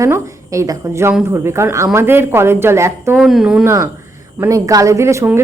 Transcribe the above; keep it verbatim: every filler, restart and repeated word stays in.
এই দেখো জং ধরবে, কারণ আমাদের কলের জল এত নোনা, মানে গালে দিলে সঙ্গে।